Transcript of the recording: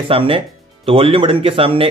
सामने। तो volume button के सामने।